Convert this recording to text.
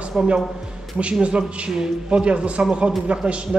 Wspomniał, musimy zrobić podjazd do samochodów w jak